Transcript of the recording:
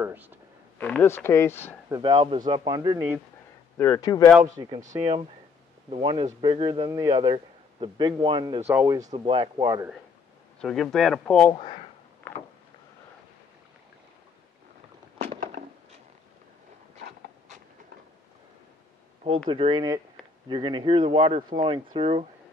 First. In this case, the valve is up underneath. There are two valves, you can see them. The one is bigger than the other. The big one is always the black water. So give that a pull. Pull to drain it. You're going to hear the water flowing through.